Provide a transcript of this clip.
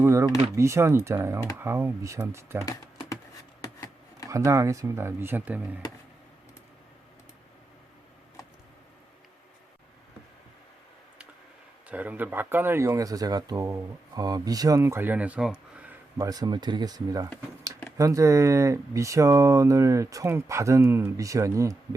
그리고 여러분들 미션 있잖아요. 아우, 미션 진짜 환장하겠습니다. 미션 때문에. 자, 여러분들 막간을 이용해서 제가 또 미션 관련해서 말씀을 드리겠습니다. 현재 미션을 총 받은 미션이